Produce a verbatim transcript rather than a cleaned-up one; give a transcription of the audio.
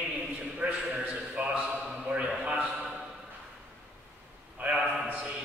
To parishioners at Fawcett Memorial Hospital. I often see